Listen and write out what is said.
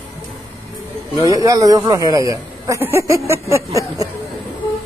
No, ya le dio flojera ya.